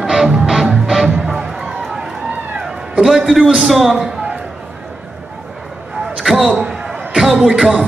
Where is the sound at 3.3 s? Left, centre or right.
Centre.